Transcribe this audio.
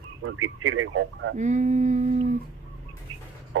มันผิดที่เลข6ฮะ อืม